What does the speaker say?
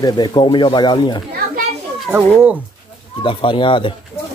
Bebê, qual o melhor da galinha? É o ovo. E da farinhada?